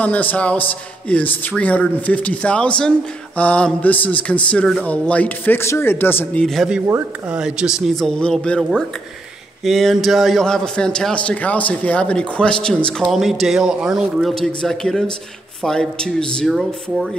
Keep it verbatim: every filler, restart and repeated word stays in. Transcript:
On this house is three hundred fifty thousand dollars. Um, this is considered a light fixer. It doesn't need heavy work. Uh, it just needs a little bit of work. And uh, you'll have a fantastic house. If you have any questions, call me, Dale Arnold, Realty Executives, five two zero, four eight.